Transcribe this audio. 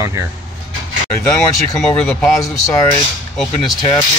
Here. I then want you to come over to the positive side, open this tab here.